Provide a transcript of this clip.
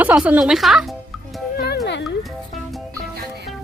สองสนุกไหมคะ มันเหมือน